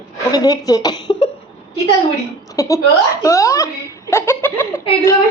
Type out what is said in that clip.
ওকে দেখছে। চিতল বুড়ি, ও চিতল বুড়ি। এগুলো।